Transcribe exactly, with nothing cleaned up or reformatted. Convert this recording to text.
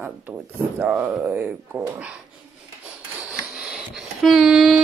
Тут.